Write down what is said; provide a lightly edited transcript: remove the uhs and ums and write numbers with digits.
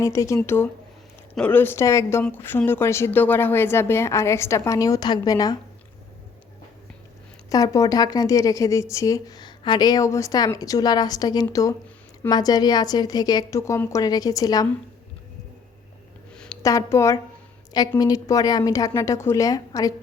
পানিতে কিন্তু নুডলসটাও একদম খুব সুন্দর করে সিদ্ধ করা হয়ে যাবে আর এক্সট্রা পানিও থাকবে না। তারপর ঢাকনা দিয়ে রেখে দিচ্ছি। আর এই অবস্থায় আমি চুলার আঁচটা কিন্তু মাঝারি আঁচের থেকে একটু কম করে রেখেছিলাম। তারপর 1 মিনিট পরে আমি ঢাকনাটা খুলে আর একটু।